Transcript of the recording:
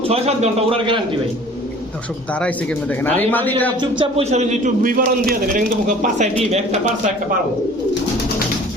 6-7 ঘন্টা উড়ার গ্যারান্টি ভাই। দর্শক দাঁড়াইছে কেমনে দেখেন। আর এই মাদিটা চুপচাপ পয়সা যদি একটু বিবরণ দিয়ে দেন, এটা কিন্তু পাঁচাই দিবে, একটা পারসা একটা পারবো।